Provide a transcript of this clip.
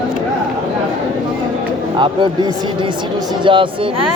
আপনার DC DC টুসি যা আছে।